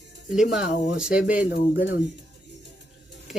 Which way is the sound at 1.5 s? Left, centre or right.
Left.